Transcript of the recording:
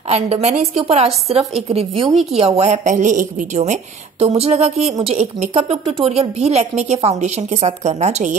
And मैंने इसके ऊपर आज सिर्फ एक रिव्यू ही किया हुआ है पहले एक वीडियो में, तो मुझे लगा कि मुझे एक makeup look tutorial भी लैक्मे के फाउंडेशन के साथ करना चाहिए।